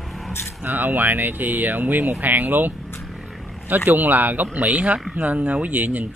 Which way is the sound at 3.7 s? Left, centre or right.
Right.